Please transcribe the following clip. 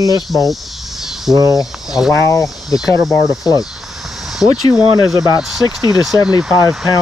This bolt will allow the Cutterbar to float. What you want is about 60 to 75 pounds.